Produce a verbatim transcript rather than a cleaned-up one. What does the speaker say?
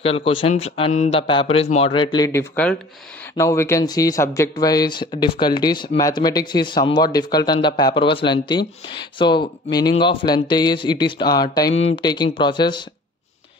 Questions and the paper is moderately difficult. Now we can see subject wise difficulties. Mathematics is somewhat difficult and the paper was lengthy. So meaning of lengthy is it is uh, time taking process.